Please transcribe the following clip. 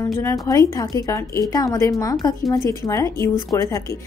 জনের ঘরেই থাকে, কারণ এটা আমাদের মা কাকিমা জেঠিমারা ইউজ করে থাকে।